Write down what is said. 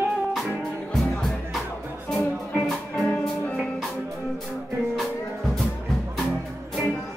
(no speech)